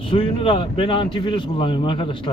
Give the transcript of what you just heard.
Suyunu da ben antifriz kullanıyorum arkadaşlar.